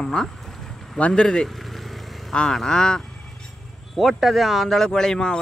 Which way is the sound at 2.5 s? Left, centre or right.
Centre.